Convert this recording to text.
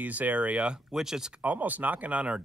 Area, which it's almost knocking on our